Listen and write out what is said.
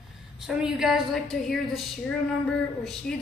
Some of you guys like to hear the serial number or see